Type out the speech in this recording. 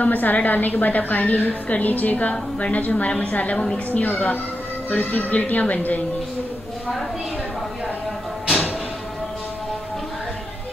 मसाला डालने के बाद आप काइंडली मिक्स कर लीजिएगा, वरना जो हमारा मसाला वो मिक्स नहीं होगा और उसकी गिल्टियाँ बन जाएंगी।